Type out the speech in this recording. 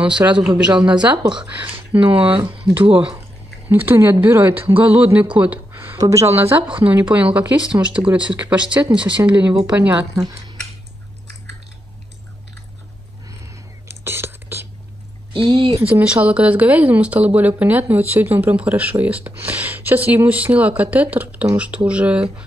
Он сразу побежал на запах, но да, никто не отбирает, голодный кот. Побежал на запах, но не понял, как есть, потому что, говорит, все-таки паштет не совсем для него понятно. И замешала когда с говядиной, ему стало более понятно. Вот сегодня он прям хорошо ест. Сейчас ему сняла катетер, потому что уже.